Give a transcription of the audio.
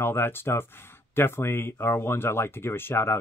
All that stuff definitely are ones I like to give a shout out.